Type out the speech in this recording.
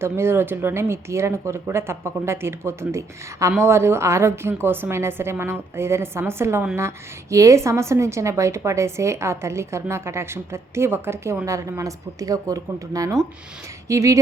9 రోజుల్లోనే మీ తీరని కోరిక కూడా తప్పకుండా తీరిపోతుంది. అమ్మవారు ఆరోగ్యం కోసమైనా సరే, మనం ఏదైనా సమస్యల్లో ఉన్నా ఏ సమస్య నుంచైనా బయటపడేసే ఆ తల్లి కరుణా కటాక్షం ప్రతి ఒక్కరికి ఉండాలని మనస్ఫూర్తిగా కోరుకుంటున్నాను. ఈ వీడియో.